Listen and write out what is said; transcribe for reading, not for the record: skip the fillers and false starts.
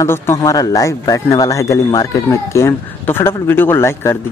दोस्तों हमारा लाइव बैठने वाला है गली मार्केट में गेम, तो फटाफट वीडियो को लाइक कर दीजिए।